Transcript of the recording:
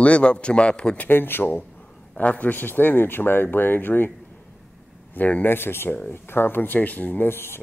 Live up to my potential after sustaining a traumatic brain injury, they're necessary. Compensation is necessary.